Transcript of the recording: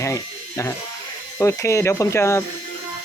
ให้นะฮะ โอเค เดี๋ยวผมจะ